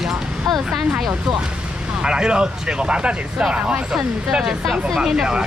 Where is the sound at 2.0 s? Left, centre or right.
Centre.